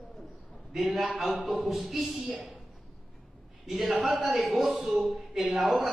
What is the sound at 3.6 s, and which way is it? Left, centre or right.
A man's voice, centre.